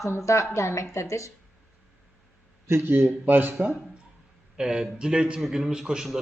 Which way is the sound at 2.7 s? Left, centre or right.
Right.